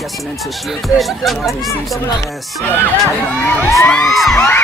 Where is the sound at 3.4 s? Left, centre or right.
Left.